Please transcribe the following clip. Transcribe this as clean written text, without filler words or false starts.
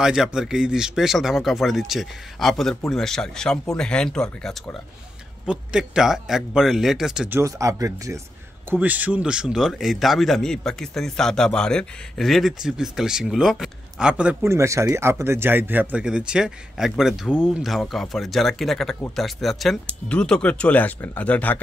আজ আপনাদেরকে ঈদ স্পেশাল ধামাকা অফারে দিচ্ছে আপনাদের পূর্ণিমার শাড়ি, সম্পূর্ণ হ্যান্ড ওয়ার্কের কাজ করা, প্রত্যেকটা একবারে লেটেস্ট জোস আপডেট ড্রেস, খুবই সুন্দর সুন্দর এই দামি দামি এই পাকিস্তানি সাদা বাহারের ready three piece কালেকশনগুলো আপনাদের পূর্ণিমার শাড়ি আপনাদের জাহিদ ভাই আপনাদেরকে দিচ্ছে একবারে ধুম ধামাকা অফারে। যারা কেনাকাটা করতে আসতে যাচ্ছেন দ্রুত করে চলে আসবেন। আর যারা ঢাকা